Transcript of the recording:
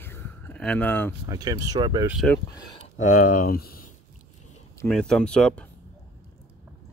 And I came strawberries too. Give me a thumbs up.